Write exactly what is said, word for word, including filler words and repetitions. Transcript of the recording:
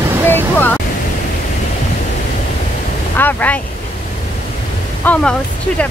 Very cool. All right. Almost to